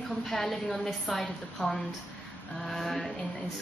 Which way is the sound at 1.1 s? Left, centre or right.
Centre.